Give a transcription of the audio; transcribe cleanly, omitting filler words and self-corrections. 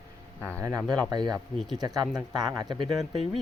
แนะนำให้เราไปแบบมีกิจกรรมต่างๆ อาจจะไปเดินไปวิ่ง